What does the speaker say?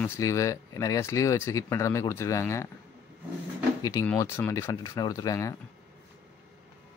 Sleeve, நிறையா sleeve வச்சு heat பண்ணுற மாதிரி கொடுத்துருக்காங்க. ஹீட்டிங் மோட்ஸும் டிஃப்ரெண்ட் டிஃப்ரெண்டாக கொடுத்துருக்காங்க.